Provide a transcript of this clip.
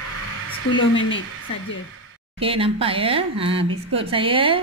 10 minit saja. Okey, nampak ya? Biskut saya.